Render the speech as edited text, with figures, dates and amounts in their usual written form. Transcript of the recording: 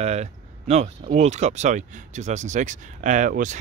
No, World Cup, sorry, 2006, was